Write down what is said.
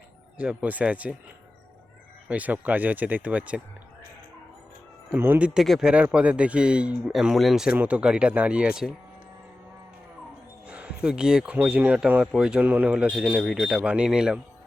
সব বসে আছে, ওই সব কাজ হচ্ছে দেখতে পাচ্ছেন। মন্দির থেকে ফেরার পথে দেখি এই অ্যাম্বুলেন্সের মতো গাড়িটা দাঁড়িয়ে আছে। তো গিয়ে খোঁজ নেওয়াটা আমার প্রয়োজন মনে হলো, সেজন্য ভিডিওটা বানিয়ে নিলাম।